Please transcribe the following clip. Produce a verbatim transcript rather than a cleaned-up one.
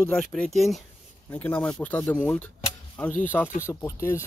Dragi prieteni, încă n-am mai postat de mult, am zis astăzi să postez.